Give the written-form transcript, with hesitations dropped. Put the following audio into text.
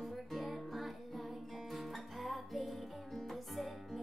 Forget my life, apathy, implicit.